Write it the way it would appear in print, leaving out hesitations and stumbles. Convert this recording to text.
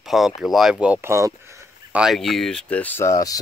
Pump, your Livewell pump. I used this